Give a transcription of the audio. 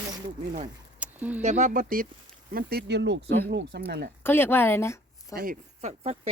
ลูกนิดหน่อย แต่ว่าบ่ติด มันติดอยู่ลูกสองลูกส่ำนั่นแหละ เขาเรียกว่าอะไรนะ ไอ้ฟัก